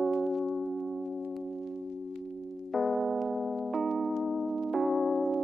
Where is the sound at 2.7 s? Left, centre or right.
Centre.